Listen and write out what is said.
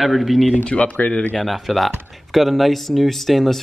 Ever to be needing to upgrade it again after that. I've got a nice new stainless